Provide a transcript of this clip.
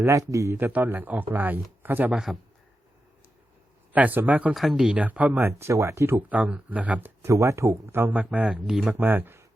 แรกดีแต่ตอนหลังออกลายเข้าใจป่ะครับ แต่ส่วนมากค่อนข้างดีนะเพราะมาจังหวะที่ถูกต้องนะครับ ถือว่าถูกต้องมากๆ ดีมากๆ